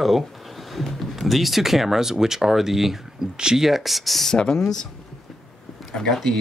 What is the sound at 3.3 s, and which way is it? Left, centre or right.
Speech, right.